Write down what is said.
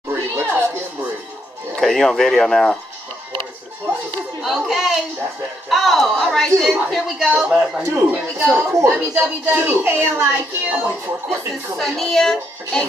Breathe. Let your skin breathe. Okay, you on video now. Okay. Oh, all right then. Here we go. Dude, here we go. WWWKLIQ. This is Sonia,